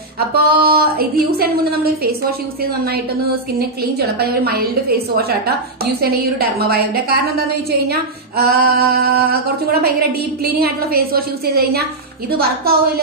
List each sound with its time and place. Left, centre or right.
0.3 s a woman's voice: right
3.5 s a woman's voice: right